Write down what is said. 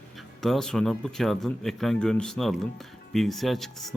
Daha sonra bu kağıdın ekran görüntüsünü alın, bilgisayar çıktısını